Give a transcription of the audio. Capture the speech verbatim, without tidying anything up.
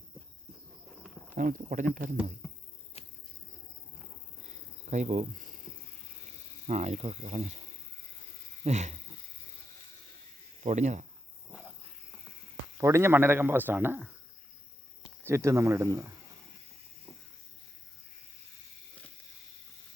അത് കുടഞ്ഞിട്ടാലും മതി, കൈ പോവും. ആ, ആയിക്കോട്ടെ, കളഞ്ഞ പൊടിഞ്ഞതാണ്. പൊടിഞ്ഞ മണ്ണിര കമ്പോസ്റ്റാണ് ചുറ്റും നമ്മളിടുന്നത്.